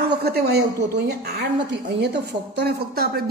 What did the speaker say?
વખતે વાય આવતું હતું, અહીંયા આર નથી. અહીંયા તો ફક્ત ને ફક્ત આપણે.